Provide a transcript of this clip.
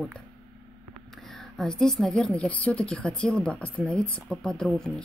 А здесь, наверное, я все-таки хотела бы остановиться поподробнее.